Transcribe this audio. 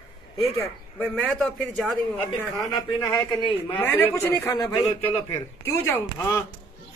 ठीक है भाई, मैं तो फिर जा रही हूँ। अभी खाना पीना है कि नहीं? मैंने कुछ नहीं खाना भाई। चलो चलो फिर। क्यों जाऊँ? हाँ।